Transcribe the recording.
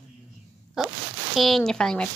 Oh, and you're falling right.